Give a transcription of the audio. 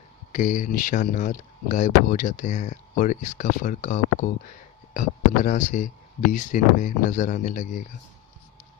के निशानात गायब हो जाते हैं और इसका फ़र्क आपको 15 से 20 दिन में नज़र आने लगेगा।